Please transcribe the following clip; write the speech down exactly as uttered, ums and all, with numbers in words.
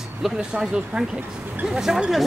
Look at the size of those pancakes.